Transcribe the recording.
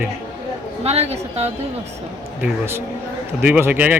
মারা গেছে তাও 2 বছর। 2 বছর। তো 2 বছর কি একা?